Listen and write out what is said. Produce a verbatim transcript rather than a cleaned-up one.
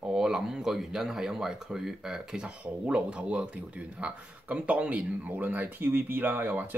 我諗個原因係因為佢誒、其實好老土個橋段嚇。咁當年無論係 T V B 啦，又或者